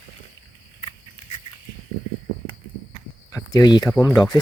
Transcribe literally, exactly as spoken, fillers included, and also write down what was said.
ครับเจออีกครับผมดอก